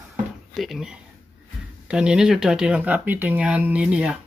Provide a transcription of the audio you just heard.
Seperti ini. Dan ini sudah dilengkapi dengan ini ya.